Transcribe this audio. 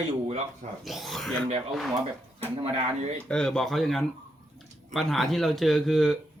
อยู่หรอก ครับ เปลี่ยนแบบเอาหัวแบบขันธรรมดานี่เลย เออ บอกเขาอย่างนั้น ปัญหาที่เราเจอคือ